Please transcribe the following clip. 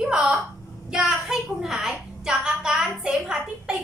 พี่หมออยากให้คุณหายจากอาการเสมหะที่ติด